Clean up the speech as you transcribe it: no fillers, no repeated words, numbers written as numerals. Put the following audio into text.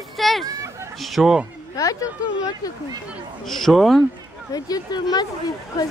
Що? Я хотів тримати. Що? Хотів тримати.